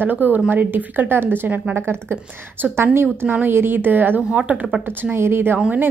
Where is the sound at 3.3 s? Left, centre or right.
Right.